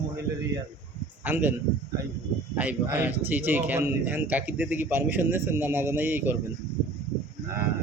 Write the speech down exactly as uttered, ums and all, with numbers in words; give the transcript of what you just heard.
মহিলারই আনবেন? আইব। আইব, হ্যাঁ, ঠিক ঠিক। হ্যান হ্যান কাকিদের কি পারমিশন নিয়েছেন না না জানাই করবেন? না।